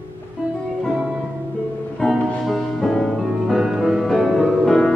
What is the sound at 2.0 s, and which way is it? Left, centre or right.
Music, centre.